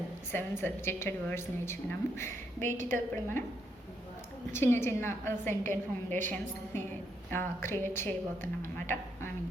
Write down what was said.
Seven subjected words నేర్చుకున్నాము. వీటితో ఇప్పుడు మనం చిన్న చిన్న సెంటెన్స్ ఫౌండేషన్స్ని క్రియేట్ చేయబోతున్నాం అనమాట. I mean.